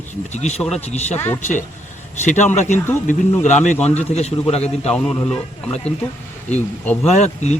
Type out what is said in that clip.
চিকিৎসকরা চিকিৎসা করছে, সেটা আমরা কিন্তু বিভিন্ন গ্রামে গঞ্জে থেকে শুরু করে আগের দিন টাউন হল হলো, আমরা কিন্তু এই অভয়া।